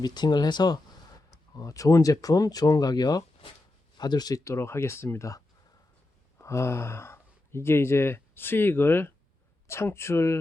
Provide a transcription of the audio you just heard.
미팅을 해서 좋은 제품, 좋은 가격 받을 수 있도록 하겠습니다. 아, 이게 이제 수익을 창출.